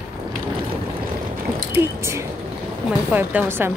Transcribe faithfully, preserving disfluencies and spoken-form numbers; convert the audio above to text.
Repeat. May five thousand.